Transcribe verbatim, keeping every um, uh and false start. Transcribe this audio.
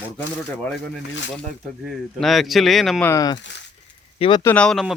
ಮುರ್ಕಂದ್ರೊಟ್ಟೆ ಬಾಳೆಗೊನೆ ನೀವು ಬಂದಾಗ ತೆಗ್ಸಿ. ನಾ ಆ್ಯಕ್ಚುಲಿ ನಮ್ಮ ಇವತ್ತು ನಾವು ನಮ್ಮ.